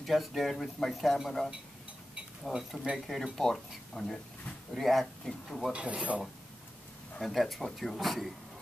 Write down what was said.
Just there with my camera to make a report on it, reacting to what I saw. And that's what you'll see.